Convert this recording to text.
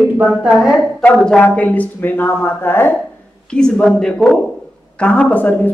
बनता है तब जाके लिस्ट में नाम आता है किस बंदे को कहाँ पर सर्विस।